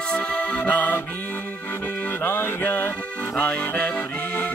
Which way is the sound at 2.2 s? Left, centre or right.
Left.